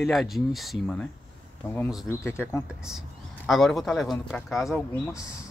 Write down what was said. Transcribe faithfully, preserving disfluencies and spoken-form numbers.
Telhadinho em cima, né? Então vamos ver o que é que acontece. Agora eu vou estar levando para casa algumas.